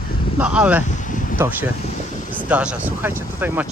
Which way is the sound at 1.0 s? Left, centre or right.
Left.